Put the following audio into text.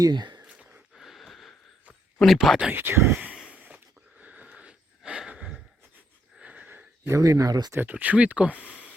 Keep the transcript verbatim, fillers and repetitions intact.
Вони падають. Ялина росте тут швидко.